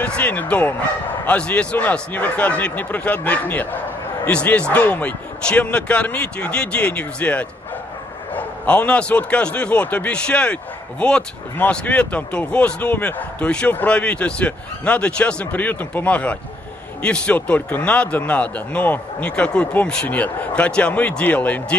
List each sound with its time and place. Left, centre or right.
0.0 s a man's voice: left